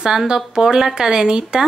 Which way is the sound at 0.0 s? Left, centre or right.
Centre.